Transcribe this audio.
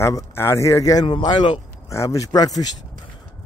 I'm out here again with Milo. Have his breakfast.